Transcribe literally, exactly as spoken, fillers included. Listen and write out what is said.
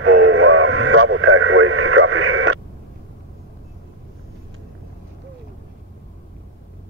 Uh, Bravo taxiway to drop issue.